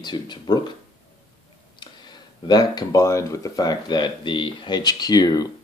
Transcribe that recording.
To Tobruk. That combined with the fact that the HQ